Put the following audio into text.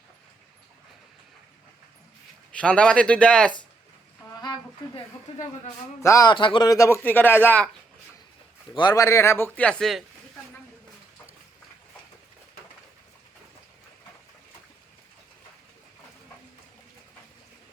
সন্ধ্যাবাতি তুই দেস। হ্যাঁ, ভক্তি দে, ভক্তি দে। যা ঠাকুরের যা ভক্তি করে যা, ঘর বাড়ির একটা ভক্তি আছে।